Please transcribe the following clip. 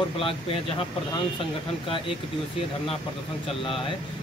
Block पे है, जहां प्रधान संगठन का एक दिवसीय धरना प्रदर्शन चल रहा है।